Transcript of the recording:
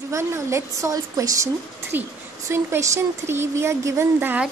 Everyone, now let's solve question 3. So in question 3 we are given that